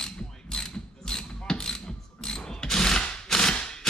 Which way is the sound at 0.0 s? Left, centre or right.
Centre.